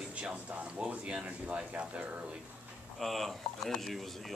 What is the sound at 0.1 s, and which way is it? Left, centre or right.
Speech, right.